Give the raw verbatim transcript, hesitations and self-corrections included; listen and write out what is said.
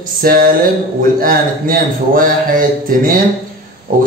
سالب، والآن اثنين في واحد اثنين.